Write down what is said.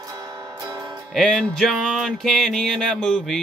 And John Candy in that movie.